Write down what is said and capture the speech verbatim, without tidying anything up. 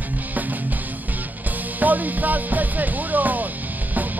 Pólizas de seguros.